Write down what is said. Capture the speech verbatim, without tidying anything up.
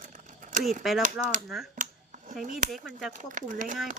กรีดไปรอบๆนะ ใช้มีดเล็กมันจะควบคุมได้ง่าย